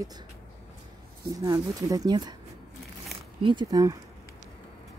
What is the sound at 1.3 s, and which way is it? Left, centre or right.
Speech, centre.